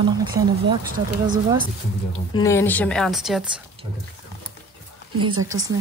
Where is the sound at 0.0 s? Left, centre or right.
Centre.